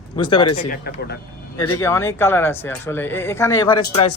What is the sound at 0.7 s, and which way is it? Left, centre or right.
Speech, left.